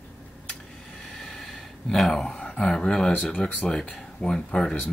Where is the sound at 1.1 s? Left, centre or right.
Centre.